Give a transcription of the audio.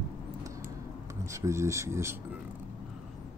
В принципе, здесь есть.